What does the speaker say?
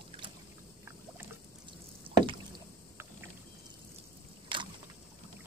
(no speech)